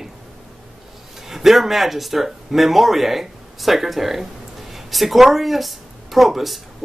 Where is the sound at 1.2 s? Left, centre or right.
Centre.